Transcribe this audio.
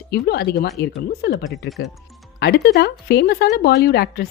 இவ்வளோ அதிகமாக இருக்கணும்னு சொல்லப்பட்டுட்டு இருக்கு. அடுத்ததா ஃபேமஸான பாலிவுட் ஆக்ட்ரஸ்.